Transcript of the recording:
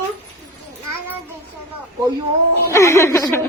ನಾನು. ಅಯ್ಯೋ.